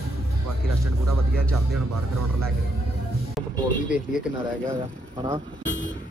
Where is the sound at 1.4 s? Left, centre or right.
Centre.